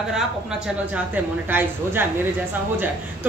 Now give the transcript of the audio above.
अगर आप अपना चैनल चाहते हैं मोनेटाइज हो जाए, मेरे जैसा हो जाए, तो।